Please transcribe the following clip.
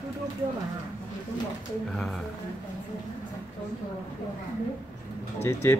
เจ๊